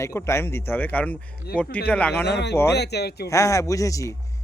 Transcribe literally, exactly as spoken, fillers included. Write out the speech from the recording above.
একটু টাইম দিতে হবে, কারণ পট্টিটা লাগানোর পর, হ্যাঁ হ্যাঁ বুঝেছি।